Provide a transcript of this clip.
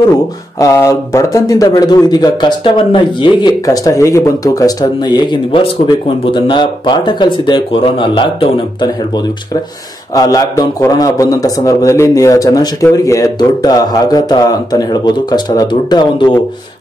ಅವರು ಬಡತನದಿಂದ ಬೆಳೆದು ಇದೀಗ ಕಷ್ಟ ಹೇಗೆ ಬಂತು, ಕಷ್ಟವನ್ನ ಹೇಗೆ ನಿವಾರಿಸ್ಕೋಬೇಕು ಎಂಬುದನ್ನ ಪಾಠ ಕಲಿಸಿದೆ corona lock down ಅಂತಾನೆ ಹೇಳ್ಬೋದು ವೀಕ್ಷಕರೇ. ಆ lock down corona ಬಂದಂತ ಸಂದರ್ಭದಲ್ಲಿ ಚಂದನ್ ಶೆಟ್ಟಿ ಅವರಿಗೆ ದೊಡ್ಡ ಆಘಾತ ಅಂತಾನೆ ಹೇಳ್ಬೋದು. ಕಷ್ಟದ ದೊಡ್ಡ ಒಂದು.